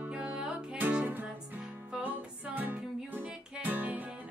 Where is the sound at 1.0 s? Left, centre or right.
Right.